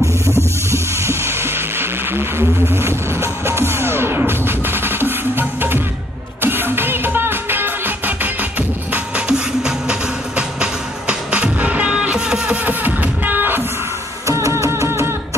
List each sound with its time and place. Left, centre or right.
0.7 s vehicle: right
6.4 s music: right
9.3 s music: centre; by 13.7 s right
14.2 s music: right